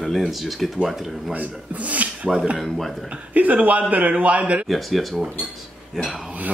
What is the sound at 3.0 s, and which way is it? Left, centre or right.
A man's voice, right.